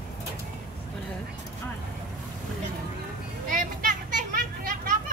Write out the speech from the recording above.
អេមិនដាក់ម្ទេសមិនគ្រឿង10។